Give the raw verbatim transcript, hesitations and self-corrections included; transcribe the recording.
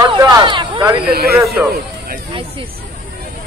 গাড়িতে চলে এসো। আইসিসি।